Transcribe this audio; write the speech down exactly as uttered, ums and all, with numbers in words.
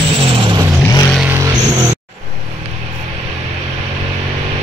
(no speech)